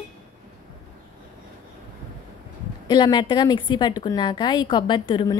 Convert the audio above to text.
ఇలా మెత్తగా మిక్సీ పట్టుకున్నాక ఈ కొబ్బరి తురుమును